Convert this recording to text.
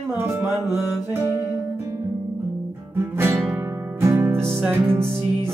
Of my loving, the second season.